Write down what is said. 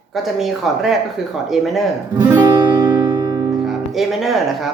ก็จะมีคอร์ดแรกก็คือคอร์ด A minor นะครับ A minor นะครับ